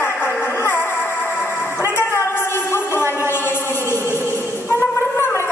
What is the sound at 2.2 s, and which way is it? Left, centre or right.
Music, left.